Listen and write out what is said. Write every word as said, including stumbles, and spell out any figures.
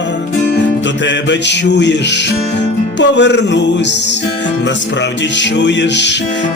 До тебе, чуєш, повернусь, насправді, чуєш.